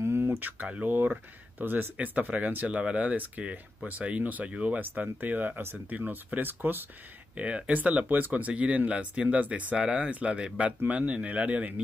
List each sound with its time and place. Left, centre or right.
0.6 s speech: right
0.8 s speech: right
2.0 s speech: right
4.7 s speech: right
7.3 s speech: right
8.1 s speech: right